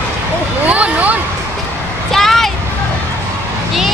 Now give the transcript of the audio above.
นู่นนู่น ใช่